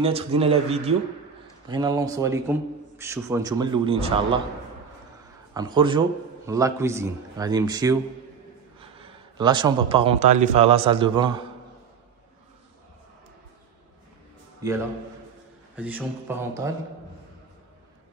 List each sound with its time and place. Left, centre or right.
0.0 s a man's voice: centre
5.5 s a man's voice: centre
9.4 s a man's voice: centre
15.7 s speech: centre